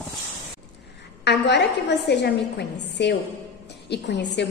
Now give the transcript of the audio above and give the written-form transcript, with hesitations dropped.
Agora que você já me conheceu e conheceu